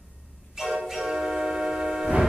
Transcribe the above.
(no speech)